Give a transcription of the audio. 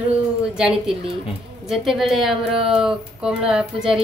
ଜାଣିଥିଲି ଯେତେବେଳେ ଆମର କମଳା ପୂଜାରୀ।